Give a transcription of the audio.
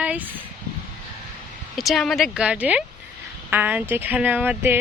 Guys, এটা আমাদের garden and এখানে আমাদের।